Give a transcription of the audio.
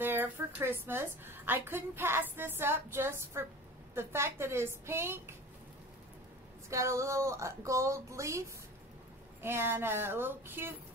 There for Christmas. I couldn't pass this up just for the fact that it is pink. It's got a little gold leaf and a little cute.